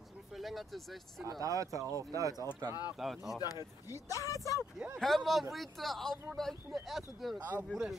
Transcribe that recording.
Verlängerte 16er. Ah, da hört's auf, da hört's auf dann. Da hört's auf. Da hört's auf? Ja, hör mal bitte auf, Bruder, ich bin der Erste, der. Ah, Bruder,